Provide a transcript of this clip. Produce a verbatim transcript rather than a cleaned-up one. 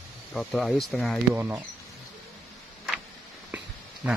Rada ayu, setengah ayu ono. Nah.